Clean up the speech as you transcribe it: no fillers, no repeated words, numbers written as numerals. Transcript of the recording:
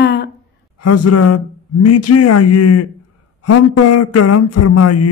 हज़रत नीचे आइए, हम पर करम फरमाइए।